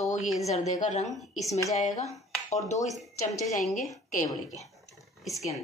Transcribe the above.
तो ये जर्दे का रंग इसमें जाएगा और 2 चमचे जाएंगे केवड़े के इसके अंदर।